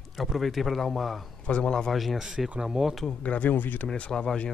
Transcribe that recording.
Eu aproveitei para fazer uma lavagem a seco na moto, gravei um vídeo também nessa lavagem.